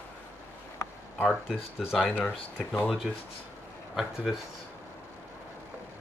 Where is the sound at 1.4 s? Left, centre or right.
Centre.